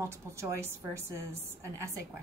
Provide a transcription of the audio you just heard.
Multiple choice versus an essay question.